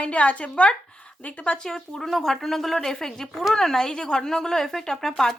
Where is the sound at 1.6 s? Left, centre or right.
Centre.